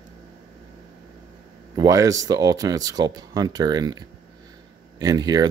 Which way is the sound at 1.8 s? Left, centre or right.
Centre.